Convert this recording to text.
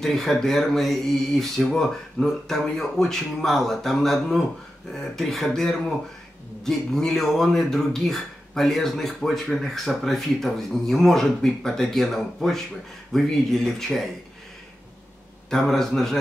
Триходермы и всего, но там ее очень мало. Там на одну триходерму миллионы других полезных почвенных сапрофитов. Не может быть патогенов почвы, вы видели в чае. Там размножаются.